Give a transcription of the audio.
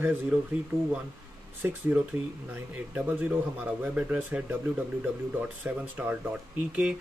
है 0321 6039800। हमारा web address है www.sevenstar.pk।